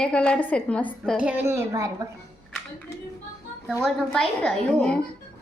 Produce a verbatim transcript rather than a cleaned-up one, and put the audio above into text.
Colours आहेत मस्त. ठेवेल मी बाहेर बघ. जवळ पाईप. अयो.